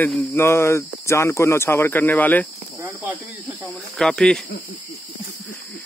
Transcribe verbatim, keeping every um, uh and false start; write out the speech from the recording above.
जान को न्यौछावर करने वाले काफी।